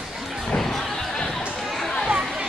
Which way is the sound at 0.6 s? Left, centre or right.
Centre.